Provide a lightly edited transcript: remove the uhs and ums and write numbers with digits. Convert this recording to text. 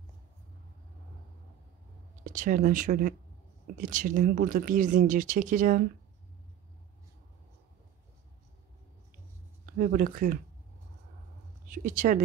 İçeriden şöyle geçirdim. Burada bir zincir çekeceğim ve bırakıyorum. Şu içeride.